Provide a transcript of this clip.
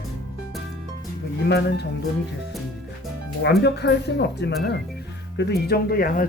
지금 이마는 정돈이 됐습니다. 뭐 완벽할 수는 없지만은 그래도 이 정도 양을.